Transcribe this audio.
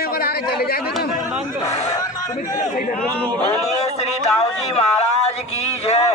बोलिए श्री दाऊजी महाराज की जय।